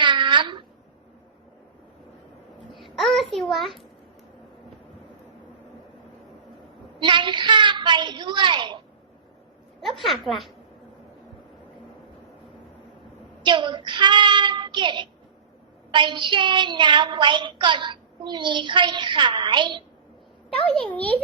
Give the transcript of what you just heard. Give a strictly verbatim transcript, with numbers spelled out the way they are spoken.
น้ำ เออสิวะ นั้นข้าไปด้วย แล้วผักล่ะ เดี๋ยวข้าเก็บไปแช่น้ำไว้ก่อนพรุ่งนี้ค่อยขาย ต้องอย่างนี้